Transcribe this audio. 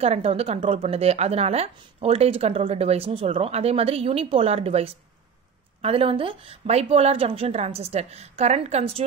கரண்ட்டை வந்து கண்ட்ரோல் பண்ணுது. அதனால வோல்டேஜ் கண்ட்ரோல்டு டிவைஸ்னு சொல்கிறோம். அதே மாதிரி யூனிபோலார் டிவைஸ், அதில் வந்து bipolar junction transistor current